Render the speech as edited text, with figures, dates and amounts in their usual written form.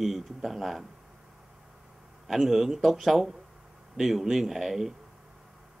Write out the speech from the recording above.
Gì chúng ta làm, ảnh hưởng tốt xấu đều liên hệ.